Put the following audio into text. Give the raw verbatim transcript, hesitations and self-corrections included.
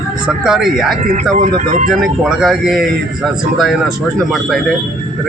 ಸರ್ಕಾರ ಯಾಕೆ ಇಂಥ ಒಂದು ದೌರ್ಜನ್ಯಕ್ಕೆ ಒಳಗಾಗಿ ಈ ಸ- ಸಮುದಾಯನ ಶೋಷಣೆ ಮಾಡ್ತಾ ಇದೆ?